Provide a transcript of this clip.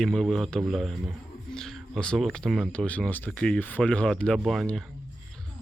Ми виготовляємо. Асортимент ось у нас такий: фольга для бані.